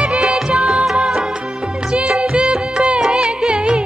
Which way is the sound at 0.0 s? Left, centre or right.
Right.